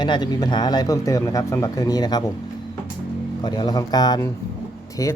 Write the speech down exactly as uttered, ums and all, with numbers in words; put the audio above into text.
ไม่น่าจะมีปัญหาอะไรเพิ่มเติมนะครับสำหรับเครื่องนี้นะครับผม ก็เดี๋ยวเราทำการ test.